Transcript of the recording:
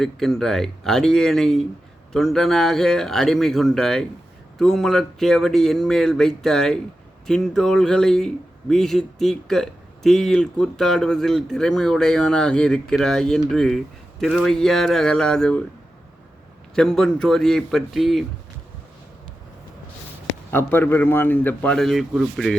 இருக்கின்றாய். அடியேனை தொண்டனாக அடிமை கொண்டாய். தூமலர் சேவடி என்மேல் வைத்தாய். தின்தோள்களை வீசி தீயில் கூத்தாடுவதில் திறமையுடையவனாக இருக்கிறாய் என்று திருவையாறு அகலாத செம்பொன் சோதியை பற்றி அப்பர் பெருமான் இந்த பாடலில் குறிப்பிடுகிறார்.